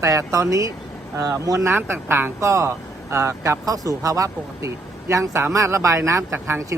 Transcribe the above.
แต่ตอนนี้ มวลน้ำต่างๆก็ กลับเข้าสู่ภาวะปกติ ยังสามารถระบายน้ำจากทางเชียง